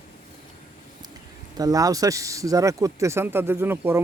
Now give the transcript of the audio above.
তা লাউ চাষ যারা করতে চান তাদের জন্য পরামর্শ।